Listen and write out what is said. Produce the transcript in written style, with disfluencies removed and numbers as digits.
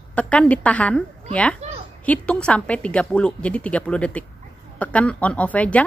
Tekan ditahan ya. Hitung sampai 30. Jadi 30 detik. Tekan on off ya.